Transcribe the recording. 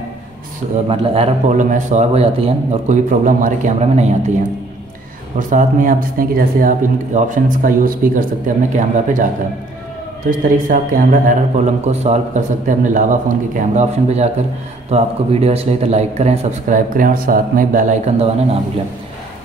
मतलब error problem है solve हो जाती है और कोई भी प्रॉब्लम हमारे कैमरा में नहीं आती है। और साथ में आप देखते हैं कि जैसे आप इन ऑप्शंस का यूज़ भी कर सकते हैं अपने कैमरा पे जाकर। तो इस तरीके से आप camera error problem को सॉल्व कर सकते हैं अपने लावा फ़ोन के कैमरा ऑप्शन पे जाकर। तो आपको वीडियो अच्छी लगी तो लाइक करें, सब्सक्राइब करें और साथ में बेल आइकन दबाना ना भूलें।